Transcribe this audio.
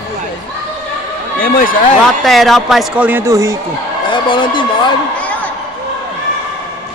Ei, Moisés. Lateral pra Escolinha do Rico. É bolando demais.